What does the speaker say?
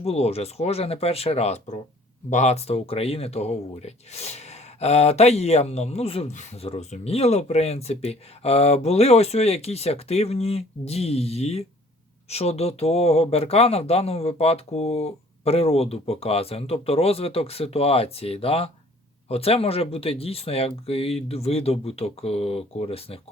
Було вже схоже, не перший раз про багатство України то говорять. Таємно, ну, зрозуміло, в принципі. Були ось якісь активні дії щодо того. Беркана в даному випадку природу показує, ну, тобто розвиток ситуації. Да? Оце може бути дійсно як і видобуток корисних.